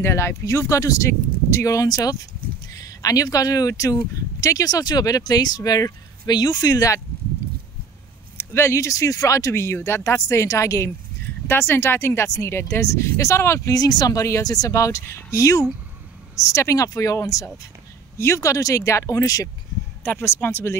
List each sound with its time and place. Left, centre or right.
0.0 s speech: left
8.4 s speech: left
13.7 s speech: left
14.2 s speech: left
20.0 s speech: left